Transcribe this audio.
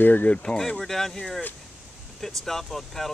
Very good point. Okay, we're down here at the pit stop on Paddle.